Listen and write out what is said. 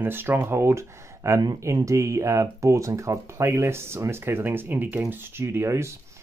The Stronghold, indie boards and card playlists. In this case, I think it's Indie Game Studios.